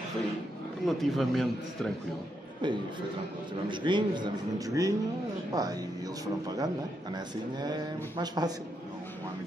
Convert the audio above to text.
Foi relativamente tranquilo. Foi tranquilo. Tivemos joguinhos, fizemos muito joguinho, pá, e eles foram pagando, né? A Nessinha é muito mais fácil, não há muito.